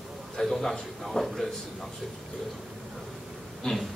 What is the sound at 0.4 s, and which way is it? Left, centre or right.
A man's voice, centre.